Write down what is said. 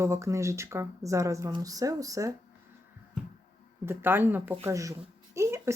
Книжечка. Зараз вам усе-усе детально покажу. І ось.